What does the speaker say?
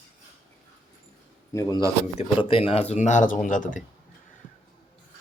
निघून जातो मी. ते परत आहे ना अजून नाराज होऊन जातं ते.